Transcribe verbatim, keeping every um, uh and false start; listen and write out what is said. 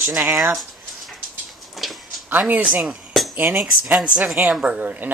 And a half. I'm using inexpensive hamburger. And